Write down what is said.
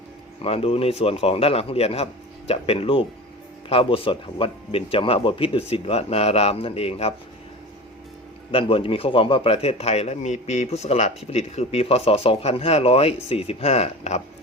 มาดูในส่วนของด้านหลังของเหรียญครับ จะเป็นรูป พระอุโบสถวัดเบญจมบพิตรดุสิตวนารามนั่นเองครับ ด้านบนจะมีข้อความว่าประเทศไทย และมีปีพุทธศักราชที่ผลิตคือปีพศ 2545 นะครับ